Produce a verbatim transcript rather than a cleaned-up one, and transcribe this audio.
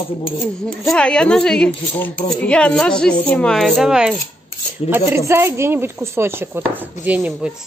Будут. Да, я ножи, я ножи снимаю, давай. Отрезай где-нибудь кусочек, вот где-нибудь.